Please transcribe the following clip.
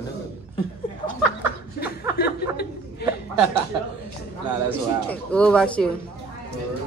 Nah, that's wild. What about you?